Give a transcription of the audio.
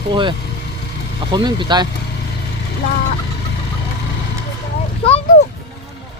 Ko he. A khomin pi tai. La. Songbu.